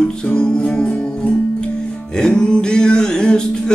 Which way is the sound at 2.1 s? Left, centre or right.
Centre.